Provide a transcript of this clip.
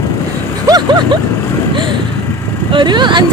ഒരു 5.